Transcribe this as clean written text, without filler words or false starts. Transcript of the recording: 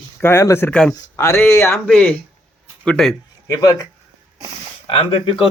काय आलं श्रीकांत? अरे आंबे. कुठे आहेत? हे बघ, आंबे पिकव.